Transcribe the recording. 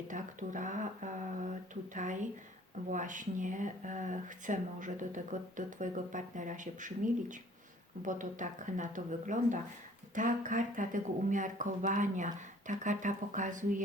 Która tutaj właśnie chce może do Twojego partnera się przymilić, bo to tak na to wygląda. Ta karta tego umiarkowania, ta karta pokazuje.